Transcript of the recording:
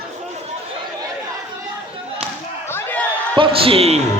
Pachi.